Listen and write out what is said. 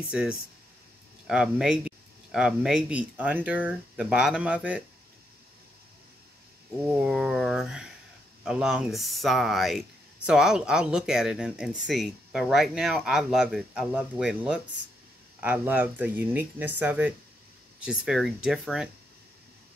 Pieces maybe under the bottom of it or along the side. So I'll look at it and see. But right now, I love it. I love the way it looks. I love the uniqueness of it. Just very different.